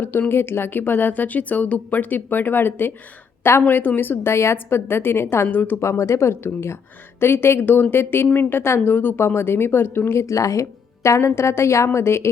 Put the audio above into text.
परतून घेतला की पदार्थाची चव दुप्पट तिप्पट वाढते. त्यामुळे तुम्ही सुद्धा याच पद्धतीने तांदूळ तुपामध्ये परतून घ्या. तर इथे एक 2 ते 3 मिनटं तांदूळ तुपामध्ये मी परतून घेतला आहे. त्यानंतर आता यामध्ये